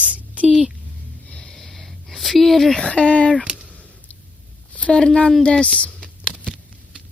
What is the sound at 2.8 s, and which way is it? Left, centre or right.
Speech, left.